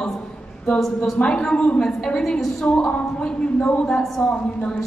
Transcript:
Those micro movements, everything is so on point. You know that song, you know your